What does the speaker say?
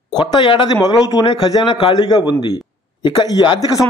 కొత్త ఏడాది మొదలవుతూనే ఖజానా ఖాళీగా ఉంది. ఇక ఈ ఆర్థిక